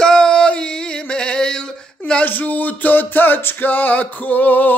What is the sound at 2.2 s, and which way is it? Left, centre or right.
Music, left.